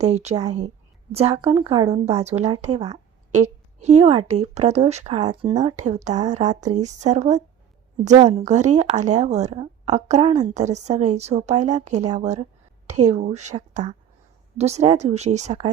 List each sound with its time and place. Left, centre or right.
0.0 s a woman's voice: right